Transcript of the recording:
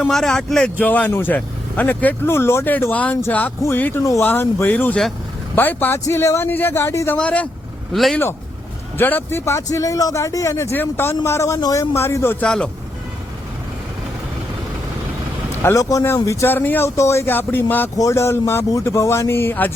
મારે આટલે જ જવાનું છે અને કેટલું લોડેડ વાહન છે, આખું ઈંટનું વાહન ભર્યું છે. ભાઈ, પાછી લેવાની છે ગાડી તમારે? લઈ લો, ઝડપથી પાછી લઈ લો ગાડી અને જેમ ટર્ન મારવાનો હોય એમ મારી દો. ચાલો, આ લોકોને આમ વિચાર નહીં આવતો હોય કે આપણી માં ખોડલ, માં બૂટ ભવાની આ.